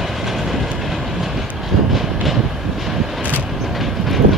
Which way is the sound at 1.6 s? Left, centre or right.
Centre.